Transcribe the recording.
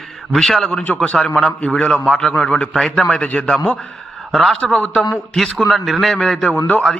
విషయాల గురించి ఒక్కసారి మనం ఈ వీడియోలో మాట్లాడుకునేటువంటి ప్రయత్నం అయితే చేద్దాము. రాష్ట్ర ప్రభుత్వం తీసుకున్న నిర్ణయం ఏదైతే ఉందో అది